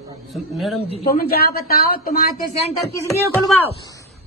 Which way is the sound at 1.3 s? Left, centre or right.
Left.